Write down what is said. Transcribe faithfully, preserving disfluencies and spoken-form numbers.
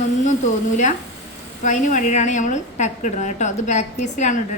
ഒന്നും തോന്നൂല. അപ്പോൾ അതിന് വേണ്ടിയിട്ടാണ് നമ്മൾ ടക്ക് ഇടുന്നത് കേട്ടോ. അത് ബാക്ക് പീസിലാണ്.